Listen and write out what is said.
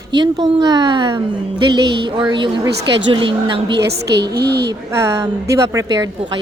Yun pong delay or yung rescheduling ng BSKE, di ba prepared po kayo?